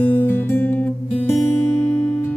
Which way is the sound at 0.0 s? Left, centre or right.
Left.